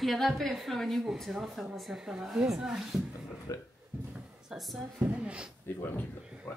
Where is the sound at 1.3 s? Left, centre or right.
Centre.